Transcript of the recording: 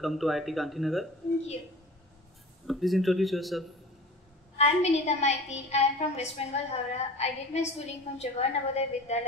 Welcome to IIT Gandhinagar. Thank you. Please introduce yourself. I am Binita Maiti. I am from West Bengal, Howrah. I did my schooling from Jawahar Navodaya Vidyalaya.